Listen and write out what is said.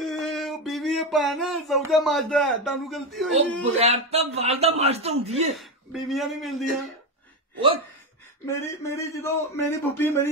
بیوی اے بھین، زوجہ ماجدہ اے، تہانوں غلطی ہوئی۔ او بے غیرتا، والدہ ماجدہ ہوندی اے۔ بیویاں نہیں ملدیاں۔ اوئے۔ جدوں میری پھپھی مری۔